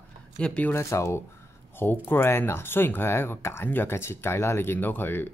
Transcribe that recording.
呢隻錶咧就好 grand 啊，雖然佢係一個簡約嘅設計啦，你見到佢。